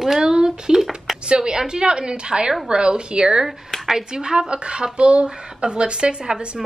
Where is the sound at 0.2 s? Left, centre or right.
Right.